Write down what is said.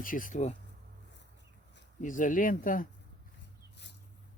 Качество. Изолента.